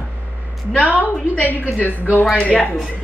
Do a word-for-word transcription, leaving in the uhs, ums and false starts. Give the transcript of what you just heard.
No, you think you could just go right Yeah. into it?